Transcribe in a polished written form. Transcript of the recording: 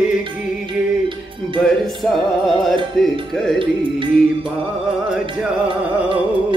ये बरसात करीब आ जाओ।